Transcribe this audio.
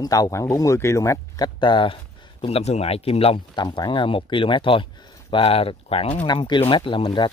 Vũng Tàu khoảng 40 km, cách trung tâm thương mại Kim Long tầm khoảng 1 km thôi. Và khoảng 5 km là mình ra.